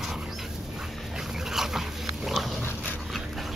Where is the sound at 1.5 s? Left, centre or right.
Centre.